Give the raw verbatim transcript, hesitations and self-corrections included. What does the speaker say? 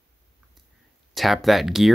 Tap that gear.